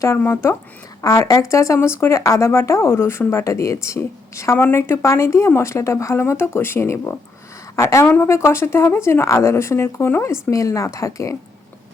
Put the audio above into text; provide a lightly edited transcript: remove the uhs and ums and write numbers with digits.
মতো। আর 1 চা চামচ করে আদা বাটা ও রসুন বাটা দিয়েছি। সামান্য একটু পানি দিয়ে মশলাটা ভালো মতো কষিয়ে নিব। আর এমনভাবে কষাতে হবে যেন আদা রসুনের কোনো স্মেল না থাকে।